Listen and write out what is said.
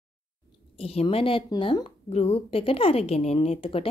එහෙම නැත්නම් ගෲප් එකට අරගෙන එන්න. එතකොට.